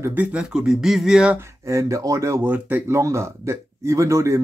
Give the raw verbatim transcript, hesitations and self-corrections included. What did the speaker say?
The business could be busier and the order will take longer. That even though they